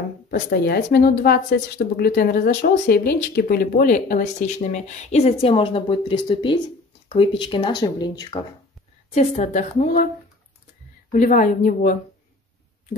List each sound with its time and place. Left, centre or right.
0.3 s speech: left
11.1 s speech: left